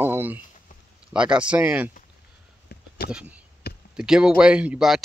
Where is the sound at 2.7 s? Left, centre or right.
Left.